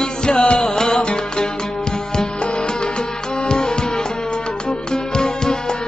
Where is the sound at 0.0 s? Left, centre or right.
Left.